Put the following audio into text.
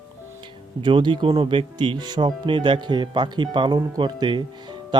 যদি কোনো ব্যক্তি স্বপ্নে দেখে পাখি পালন করতে,